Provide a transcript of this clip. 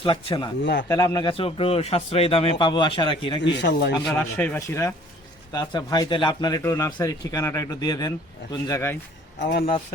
লাগছে না। না। তাহলে আপনার কাছে একটু সাশ্রয়ী দামে পাবো আশা রাখি, নাকি? ইনশাল্লাহ, আমরা ইনশাল্লাহ। রাজশাহীবাসীরা। তা আচ্ছা ভাই, তাহলে আপনার একটু নার্সারির ঠিকানাটা একটু দিয়ে দেন, কোন জায়গায়? আমার।